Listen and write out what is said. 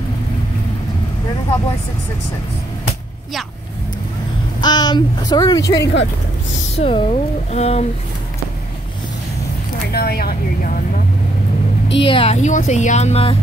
Raven Cowboy 666. Yeah. So we're going to be trading cards with them. So, Right now I want your Yanma. Yeah, he wants a Yanma.